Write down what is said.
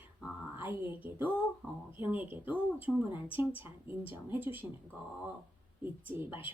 아이에게도 경에게도 충분한 칭찬 인정해 주시는 거 잊지 마셔.